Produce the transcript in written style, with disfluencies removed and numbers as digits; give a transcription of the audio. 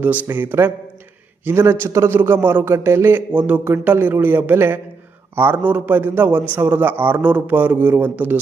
ಸ್ನೇಹಿತರೆ, ಇಂದಿನ ಚಿತ್ರದುರ್ಗ ಮಾರುಕಟ್ಟೆಯಲ್ಲಿ ಒಂದು ಕ್ವಿಂಟಲ್ ಈರುಳ್ಳಿಯ ಬೆಲೆ 600 ರೂಪಾಯಿದಿಂದ 1600 ರೂಪಾಯಿವರೆಗೂ ಇರುವಂಥದ್ದು.